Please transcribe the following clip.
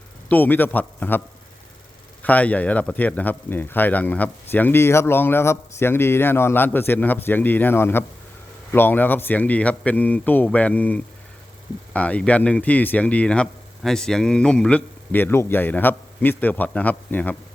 ตู้มิสเตอร์พอตนะครับ ค่ายใหญ่ระดับประเทศนะครับนี่ค่ายดังนะครับ เสียงดีครับลองแล้วครับ เสียงดีแน่นอน1,000,000%นะครับ เสียงดีแน่นอนครับ ลองแล้วครับเสียงดีครับ เป็นตู้แบรนด์ อีกแบรนด์หนึ่งที่เสียงดีนะครับ ให้เสียงนุ่มลึกเบียดลูกใหญ่นะครับมิสเตอร์พอตนะครับเนี่ยครับ